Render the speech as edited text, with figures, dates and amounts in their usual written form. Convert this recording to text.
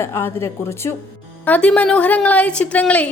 ആതിര കുറിച്ചു. അതിമനോഹരങ്ങളായ ചിത്രങ്ങളെ.